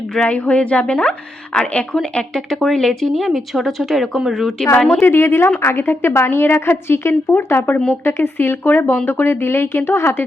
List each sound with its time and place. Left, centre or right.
0.3 s a woman's voice: left
2.6 s speech: centre
5.0 s a woman's voice: left